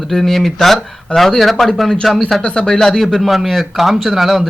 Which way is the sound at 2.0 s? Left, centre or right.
Centre.